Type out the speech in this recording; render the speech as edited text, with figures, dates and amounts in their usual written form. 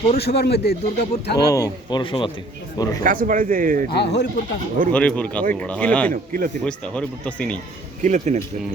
পৌরসভার মধ্যে দুর্গাপুর থানা। ও, পৌরসভাতে, পৌরসভা। কাছে বাড়ি যে। হ্যাঁ, হরিপুর কাছে। হরিপুর কাঁচুপাড়া। Kilo তিনক, kilo তিনক। বুঝতে, হরিপুর তো চিনি। কিলো তিনেক।